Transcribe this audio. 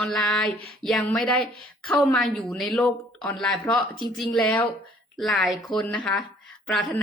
อนไลน์ ยังไม่ได้เข้ามาอยู่ในโลกออนไลน์ เพราะจริงๆแล้วหลายคนนะคะ ปรารถนา